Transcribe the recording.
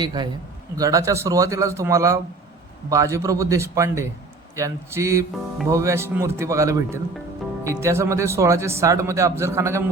एक आहे. गडाच्या सुरुवातीलाच तुम्हाला बाजीप्रभू देशपांडे यांची भव्य अशी मूर्ती बघायला भेटेल. इतिहासामध्ये 1660मध्ये अफजल खानाच्या.